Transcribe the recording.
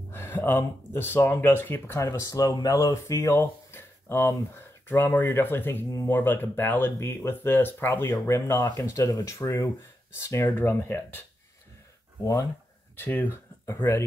The song does keep a kind of a slow, mellow feel. Drummer, you're definitely thinking more of like a ballad beat with this, probably a rimknock instead of a true snare drum hit. 1, 2, ready.